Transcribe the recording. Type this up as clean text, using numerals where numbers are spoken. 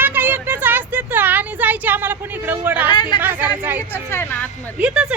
का एकटेच असते तर आणि जायची आम्हाला पण इकडे वड असते, माघारी जायची. आहे ना आतमध्ये. इथंच.